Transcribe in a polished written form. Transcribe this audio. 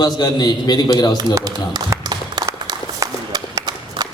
గారిని వేదిక పైకి రావాల్సిందిగా కోరుతున్నాను.